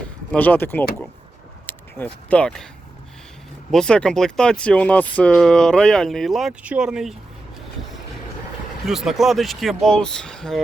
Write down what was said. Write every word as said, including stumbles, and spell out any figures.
Нажати кнопку. Е, Так. Bose комплектація у нас е, рояльний лак чорний. Плюс накладочки Bose.